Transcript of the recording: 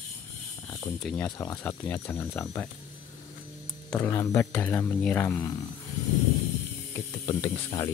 Nah, kuncinya salah satunya jangan sampai terlambat dalam menyiram, itu penting sekali.